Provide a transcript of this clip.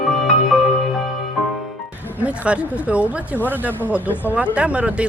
Ми з Харківської області, города Богодухова. Там ми родилися.